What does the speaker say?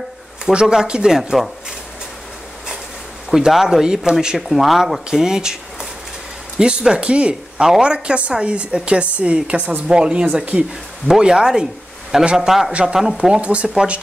Vou jogar aqui dentro, ó. Cuidado aí para mexer com água quente. Isso daqui, a hora que essas bolinhas aqui boiarem, ela já tá no ponto, você pode